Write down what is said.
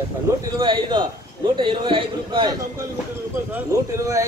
125, 125 రూపాయలు, 120.